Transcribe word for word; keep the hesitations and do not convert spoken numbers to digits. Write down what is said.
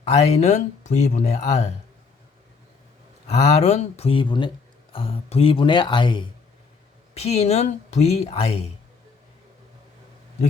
I는 V분의 R, R은 V분의 아, V분의 I, P는 VI.